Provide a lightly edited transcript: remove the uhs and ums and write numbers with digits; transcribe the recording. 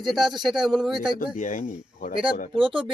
যেটা আছে সেটা এমনভাবেই থাকবে। বেআইনি। এটা পুরো তো।